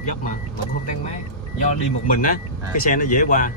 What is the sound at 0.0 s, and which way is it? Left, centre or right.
Speech, left.